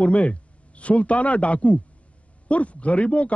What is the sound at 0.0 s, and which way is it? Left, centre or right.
A man's voice, left.